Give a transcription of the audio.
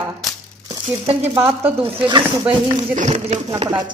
कीर्तन के बाद तो दूसरे दिन सुबह ही मुझे 3 बजे उठना पड़ा।